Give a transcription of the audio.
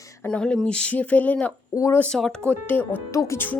আর নাহলে মিশিয়ে ফেলে না ওরও সর্ট করতে অত কিছু।